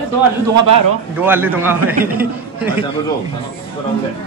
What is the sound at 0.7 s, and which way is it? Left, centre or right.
Speech, right.